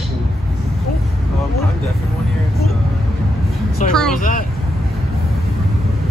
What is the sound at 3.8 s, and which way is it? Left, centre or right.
Speech, centre.